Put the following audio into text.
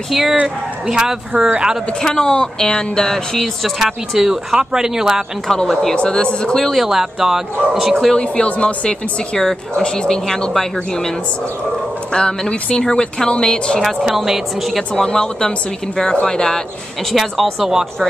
Here we have her out of the kennel, and she's just happy to hop right in your lap and cuddle with you. So this is clearly a lap dog, and she clearly feels most safe and secure when she's being handled by her humans. And we've seen her with kennel mates. She has kennel mates and she gets along well with them, so we can verify that. And she has also walked very